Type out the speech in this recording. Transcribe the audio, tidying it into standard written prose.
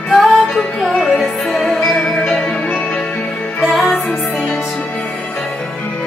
Toca o coração, traz um sentimento.